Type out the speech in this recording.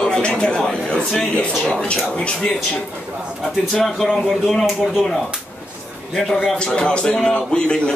Attenzione 10, mix 10. Attenzione ancora un board 1, un board 1. Dentro grafico. So cars then weaving.